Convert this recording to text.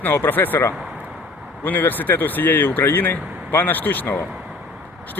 Професора університету всієї України пана Штучного.